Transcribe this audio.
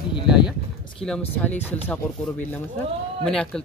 ይለያያል። እስኪ ለምሳሌ 60 ቆርቆሮ ቤት ለመስራት ምን ያክል